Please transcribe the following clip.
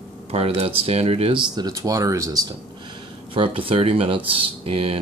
Part of that standard is that it's water resistant for up to 30 minutes in